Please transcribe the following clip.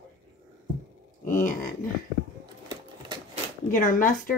And get our mustard.